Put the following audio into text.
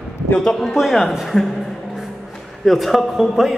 Eu tô acompanhando. Eu tô acompanhando.